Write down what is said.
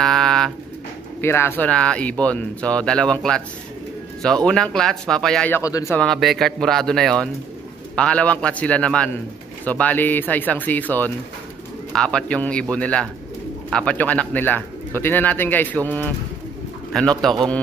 Piraso na ibon. So dalawang clutch. So unang clutch, papayaya ko dun sa mga Beckart Murado na yon. Pangalawang clutch sila naman. So bali sa isang season, apat yung ibon nila. Apat yung anak nila. So tingnan natin guys kung ano to, kung